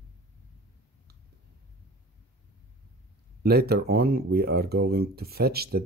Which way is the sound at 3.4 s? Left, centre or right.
Right.